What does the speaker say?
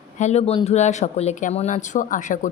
Hello বন্ধুরা, সকলে কেমন আছো? আশা করছি।